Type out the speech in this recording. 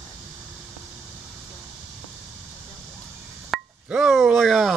Oh, look out.